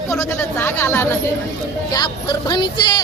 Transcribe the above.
त्याला जाग आला नाही. त्या परभणीचे.